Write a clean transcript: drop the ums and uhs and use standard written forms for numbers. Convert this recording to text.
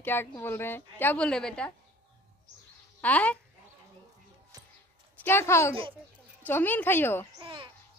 क्या बोल रहे हैं, क्या बोल रहे हैं बेटा? आए क्या खाओगे? चाउमीन खाइयो।